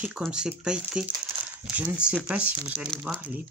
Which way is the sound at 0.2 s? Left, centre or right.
Centre.